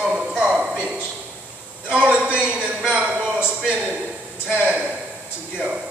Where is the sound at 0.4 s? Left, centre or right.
Right.